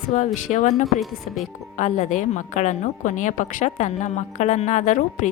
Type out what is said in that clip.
ವಿಷಯವನ್ನು ಪ್ರೀತಿಸಬೇಕು. ಅಲ್ಲದೆ ಮಕ್ಕಳನ್ನು, ಕೊನೆಯ ಪಕ್ಷ ತನ್ನ ಮಕ್ಕಳನ್ನಾದರೂ.